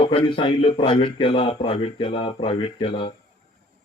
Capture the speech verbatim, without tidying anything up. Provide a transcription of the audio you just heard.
लोकांनी सांगितलं प्रायव्हेट केला, प्रायव्हेट केला, प्रायव्हेट केला.